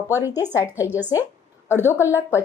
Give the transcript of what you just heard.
Proper રીતે set થઈ જશે. અડધો કલાક પછી.